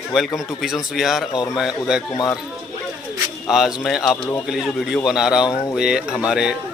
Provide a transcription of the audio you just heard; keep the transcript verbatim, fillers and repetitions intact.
Welcome to Pigeons Bihar और मैं उदय कुमार। आज मैं आप लोगों के लिए जो वीडियो बना रहा हूँ ये हमारे।